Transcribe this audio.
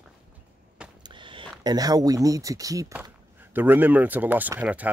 And how we need to keep the remembrance of Allah subhanahu wa ta'ala.